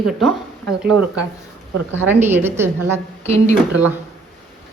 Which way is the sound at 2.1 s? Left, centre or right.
Centre.